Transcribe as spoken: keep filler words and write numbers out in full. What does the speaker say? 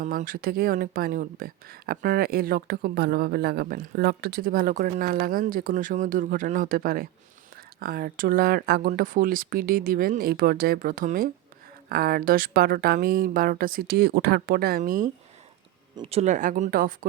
মাংস থেকে অনেক পানি উঠবে। আপনারা এই লকটা খুব ভালোভাবে লাগাবেন। লকটা যদি ভালো করে না লাগান, যে কোনো সময় দুর্ঘটনা হতে পারে। আর চুলার আগুনটা ফুল স্পিডেই দিবেন এই পর্যায়ে প্রথমে। আর দশ বারোটা, আমি বারোটা সিটি ওঠার পরে আমি চুলার আগুনটা অফ করে।